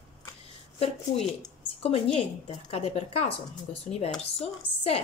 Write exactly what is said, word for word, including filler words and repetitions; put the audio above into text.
Per cui, siccome niente accade per caso in questo universo, se